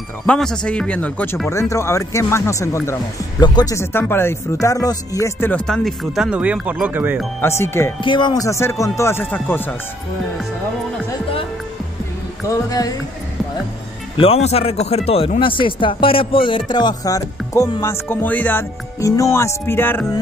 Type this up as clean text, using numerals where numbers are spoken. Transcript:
Vamos a seguir viendo el coche por dentro a ver qué más nos encontramos. Los coches están para disfrutarlos y este lo están disfrutando bien por lo que veo. Así que, ¿qué vamos a hacer con todas estas cosas? Pues hagamos una cesta y todo lo que hay ahí para adentro. Lo vamos a recoger todo en una cesta para poder trabajar con más comodidad y no aspirar.